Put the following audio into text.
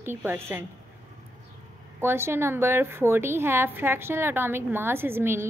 50%। Question number 40 है, fractional atomic mass is mainly.